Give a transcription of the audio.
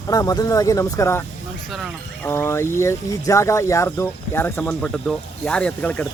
ಅಣ್ಣ, ಮೊದಲನೇದಾಗಿ ನಮಸ್ಕಾರ. ನಮಸ್ಕಾರ ಅಣ್ಣ. ಈ ಜಾಗ ಯಾರ್ದು, ಯಾರಿಗೆ ಸಂಬಂಧಪಟ್ಟದ್ದು, ಯಾರು ಎತ್ತುಗಳು?